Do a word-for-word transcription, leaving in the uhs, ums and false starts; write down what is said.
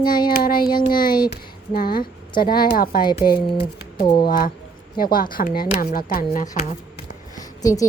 ไงอะไรยังไงนะ จะได้เอาไปเป็นตัวเรียกว่าคำแนะนำแล้วกันนะคะ จริงๆ